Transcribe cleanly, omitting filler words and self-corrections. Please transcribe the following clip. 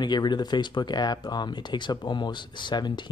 To get rid of the Facebook app. It takes up almost 17